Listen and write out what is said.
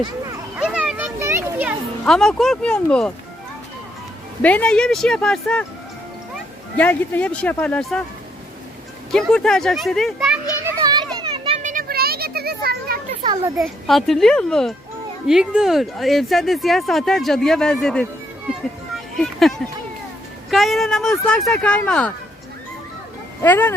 Biz ördeklere gidiyoruz. Ama korkmuyor mu? Beyna ya bir şey yaparsa? Gel gitme, ya bir şey yaparlarsa? Kim kurtaracak seni? Ben yeni doğarken annem beni buraya getirdi, salıncakta salladı. Hatırlıyor musun? İlknur. Sen de siyah zaten cadıya benzedin. Kay Eren ama ıslaksa kayma. Eren.